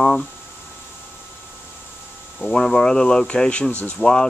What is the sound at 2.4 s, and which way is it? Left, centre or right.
Speech, centre.